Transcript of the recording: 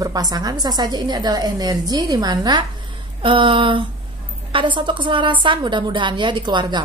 Berpasangan, bisa saja ini adalah energi di mana ada satu keselarasan mudah-mudahan ya di keluarga.